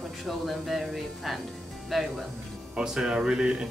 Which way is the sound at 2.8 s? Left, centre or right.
Centre.